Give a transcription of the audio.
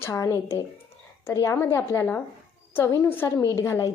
छान येते. तर यामध्ये आपल्याला चवीनुसार मीठ घालायचं.